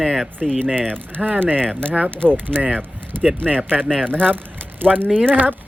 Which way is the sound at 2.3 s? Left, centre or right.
Right.